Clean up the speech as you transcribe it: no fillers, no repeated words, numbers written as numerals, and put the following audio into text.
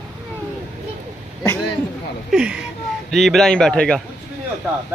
जी इब्राहिम बैठेगा। कुछ भी नहीं होता।